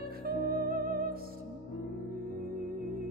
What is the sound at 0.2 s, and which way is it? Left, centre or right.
Music, right.